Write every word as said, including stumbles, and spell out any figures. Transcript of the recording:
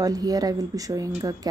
Here I will be showing a.